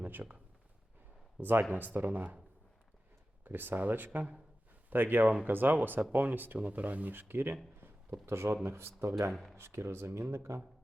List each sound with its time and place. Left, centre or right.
0.0 s speech: right
1.4 s speech: right
3.4 s speech: right
6.6 s speech: right
8.3 s speech: right
9.0 s speech: right
9.3 s speech: centre
9.6 s speech: right